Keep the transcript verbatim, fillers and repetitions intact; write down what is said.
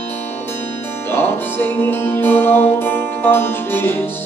Gonna sing you an old country.